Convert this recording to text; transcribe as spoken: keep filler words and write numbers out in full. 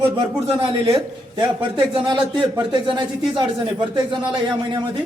भरपूर जण आलेले आहेत. त्या प्रत्येक जणाला ते प्रत्येक जणाची तीच अडचण आहे. प्रत्येक जणाला या महिन्यामध्ये.